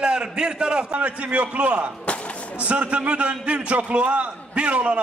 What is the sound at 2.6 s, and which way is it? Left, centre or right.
A man's voice, right.